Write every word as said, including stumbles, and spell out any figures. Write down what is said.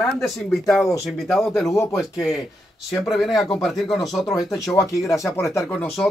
Grandes invitados, invitados de lujo, pues que siempre vienen a compartir con nosotros este show aquí. Gracias por estar con nosotros.